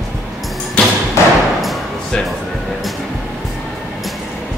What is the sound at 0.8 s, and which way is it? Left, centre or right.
Thump, centre.